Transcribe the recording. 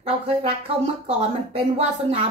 เราเคยรักเขามาก่อนมันเป็นวาสนา